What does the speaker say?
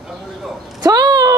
Two.